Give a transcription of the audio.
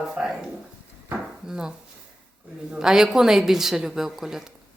Файно. Ну. Колядував. А яку найбільше любив колядку?